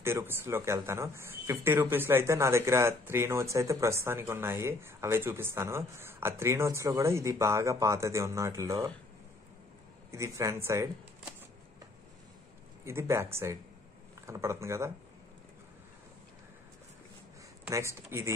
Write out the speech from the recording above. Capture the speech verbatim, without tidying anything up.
రూపీస్లోకి వెళ్తాను. ఫిఫ్టీ రూపీస్లో అయితే నా దగ్గర త్రీ నోట్స్ అయితే ప్రస్తుతానికి ఉన్నాయి, అవే చూపిస్తాను. ఆ త్రీ నోట్స్లో కూడా ఇది బాగా పాతది ఉన్నట్లో. ఇది ఫ్రంట్ సైడ్, ఇది బ్యాక్ సైడ్ కనపడుతుంది కదా. నెక్స్ట్ ఇది.